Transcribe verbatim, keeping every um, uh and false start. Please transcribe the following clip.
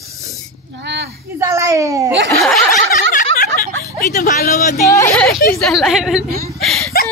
কি জ্বালায়? এই তো ভালো বদি। কি জ্বালায় বলে।